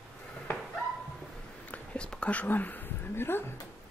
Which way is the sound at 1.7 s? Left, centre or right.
Centre.